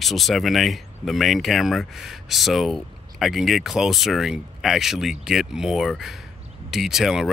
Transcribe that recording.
Pixel 7a, the main camera, so I can get closer and actually get more detail and